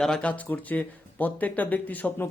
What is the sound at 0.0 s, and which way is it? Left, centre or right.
Speech, centre.